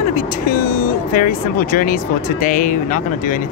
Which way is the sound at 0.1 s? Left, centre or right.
Left.